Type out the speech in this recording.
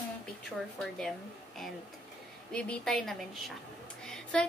Picture for them and bibitay namin siya. So,